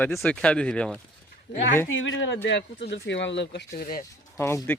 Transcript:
দিছো, খাই দিছিলি আমার। কত দূর থেকে মারলো কষ্ট করে। আমাকে।